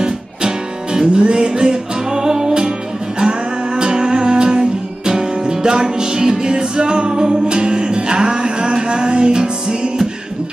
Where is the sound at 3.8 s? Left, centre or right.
Right.